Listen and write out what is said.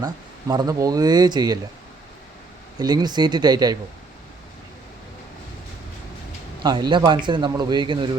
മറന്നു പോകുകയേ ചെയ്യില്ല, ഇല്ലെങ്കിൽ സീറ്റ് ടൈറ്റായി പോകും. എല്ലാ പാൻസിനും നമ്മൾ ഉപയോഗിക്കുന്ന ഒരു